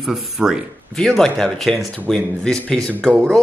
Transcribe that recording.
For free. If you'd like to have a chance to win this piece of gold